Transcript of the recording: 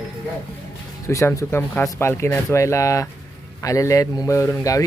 सुशांत सुकम खास पालखी नाचवायला आलेले आहेत मुंबईवरून गावी.